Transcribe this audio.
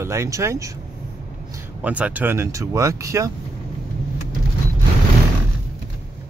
Lane change. Once I turn into work here.